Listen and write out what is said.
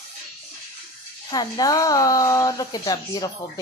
Hello, look at that beautiful.